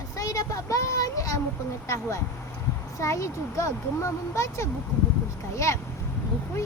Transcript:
Saya dapat banyak ilmu pengetahuan. Saya juga gemar membaca buku-buku hikayat. Buku.